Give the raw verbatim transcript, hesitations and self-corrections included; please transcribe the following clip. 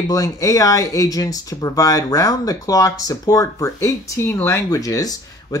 Enabling A I agents to provide round-the-clock support for eighteen languages with